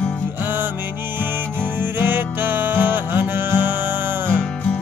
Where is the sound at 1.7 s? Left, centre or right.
Right.